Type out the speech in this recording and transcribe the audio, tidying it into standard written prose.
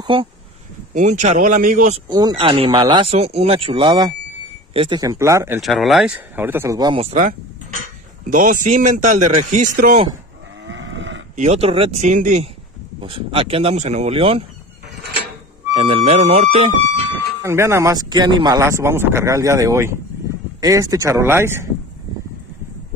Un charol, amigos, un animalazo, una chulada. Este ejemplar, el Charolais, ahorita se los voy a mostrar. Dos Simmental de registro y otro Red Cindy. Pues aquí andamos en Nuevo León, en el mero norte. Vean nada más qué animalazo vamos a cargar el día de hoy. Este Charolais.